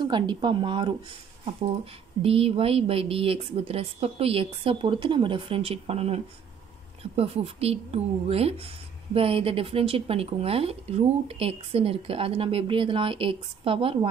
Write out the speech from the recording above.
கண்டிப்பாக மாறும். அப்போது dy by dx with respect to எக்ஸை பொறுத்து நம்ம டிஃப்ரென்ஷியேட் பண்ணணும். அப்போ 52 இப்போ இதை டிஃப்ரென்ஷியேட் பண்ணிக்கோங்க. ரூட் எக்ஸ்ன்னு இருக்குது, அது நம்ம எப்படி எழுதலாம்? X power.